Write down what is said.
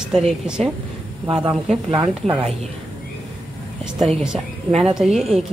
इस तरीके से बादाम के प्लांट लगाइए। इस तरीके से मैंने तो ये एक।